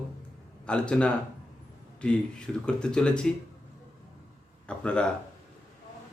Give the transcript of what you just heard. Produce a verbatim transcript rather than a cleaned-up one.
আলোচনাটি শুরু করতে চলেছি। আপনারা।